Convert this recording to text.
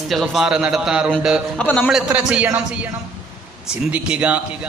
ഇസ്തിഗ്ഫാർ നടത്താറുണ്ട്. അപ്പൊ നമ്മൾ എത്ര ചെയ്യണം? ചിന്തിക്കുക.